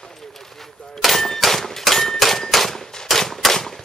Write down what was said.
You're like unitized.